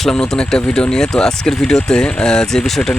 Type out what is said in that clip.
আসলাম নতুন একটা ভিডিও নিয়ে। তো আজকের ভিডিওতে যে বিষয়টা